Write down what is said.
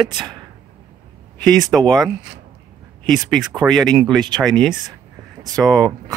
He's the one. He speaks Korean, English, Chinese. So.